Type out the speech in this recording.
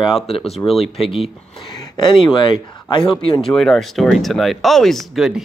Out that it was really Piggy. Anyway, I hope you enjoyed our story tonight. Always good to